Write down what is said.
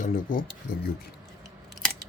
자르고 그다음 여기.